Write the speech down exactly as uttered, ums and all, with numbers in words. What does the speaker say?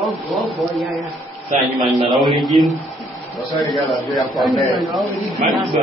Sa nyima nyima la wole gin.